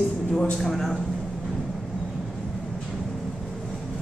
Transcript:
The doors coming up.